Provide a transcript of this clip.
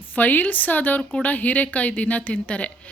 Files ಆದವರು ಕೂಡ ಹೀರೆಕಾಯಿ ದಿನ ತಿಂತಾರೆ.